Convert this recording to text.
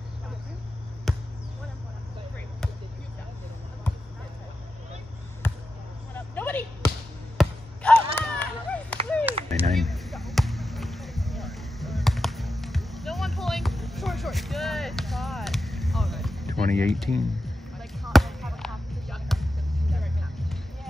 One up, one up, three. One up. Nobody! Come on! 9. No one pulling. Short, short. Good spot. All right. 2018. Like have a competition.